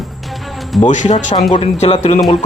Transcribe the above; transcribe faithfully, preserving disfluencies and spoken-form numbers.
বসিরহাট সাংগঠনিক জেলা তৃণমূল।